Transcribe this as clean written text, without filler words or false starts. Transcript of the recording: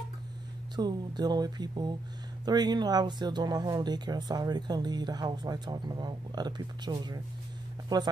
Two, dealing with people. Three, you know, I was still doing my home daycare, so I really couldn't leave the house like talking about other people's children. Plus,